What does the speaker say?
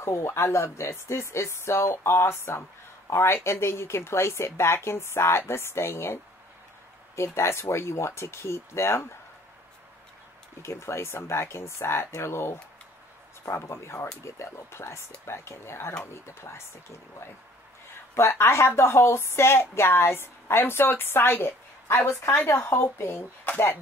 Cool. I love this. This is so awesome. All right. And then you can place it back inside the stand if that's where you want to keep them. You can place them back inside their little, it's probably going to be hard to get that little plastic back in there. I don't need the plastic anyway. But I have the whole set, guys. I am so excited. I was kind of hoping that